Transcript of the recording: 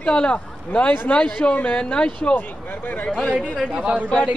Nice, nice show, man, nice show. Ready, ready.